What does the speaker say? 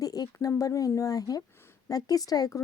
एक number menu आहे, नक्कीच ट्राय करून.